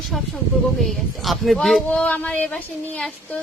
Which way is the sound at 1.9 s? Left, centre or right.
Centre.